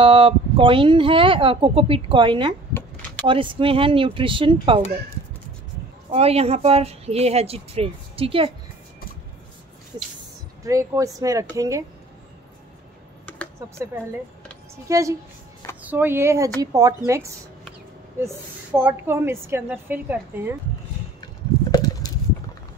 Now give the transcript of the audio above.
Coin है, cocopeat coin है, और इसमें है न्यूट्रिशन पाउडर। और यहाँ पर ये है जी ट्रे, ठीक है। इस ट्रे को इसमें रखेंगे सबसे पहले, ठीक है जी। सो ये है जी पॉट मिक्स। इस पॉट को हम इसके अंदर फिल करते हैं।